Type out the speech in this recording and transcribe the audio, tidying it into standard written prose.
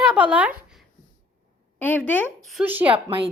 Merhabalar. Evde sushi yapmayı